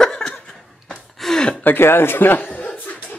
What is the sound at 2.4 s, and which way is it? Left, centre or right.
Chuckle, left.